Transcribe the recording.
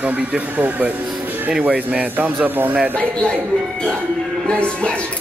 Gonna be difficult, but anyways, man, thumbs up on that. Nice watch.